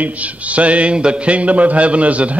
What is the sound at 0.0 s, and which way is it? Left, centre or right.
A man's voice, right.